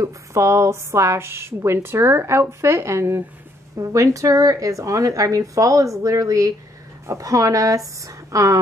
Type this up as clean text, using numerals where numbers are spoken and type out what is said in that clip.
Fall slash winter outfit, and winter is on, I mean, fall is literally upon us.